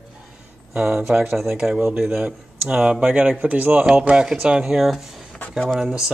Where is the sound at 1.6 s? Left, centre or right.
Centre.